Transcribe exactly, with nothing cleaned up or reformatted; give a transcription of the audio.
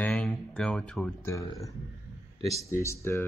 Then go to the, this is the.